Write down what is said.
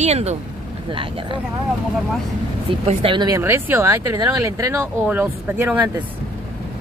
Viendo. La gran. Sí, pues está viendo bien recio. Ay, ¿terminaron el entreno o lo suspendieron antes?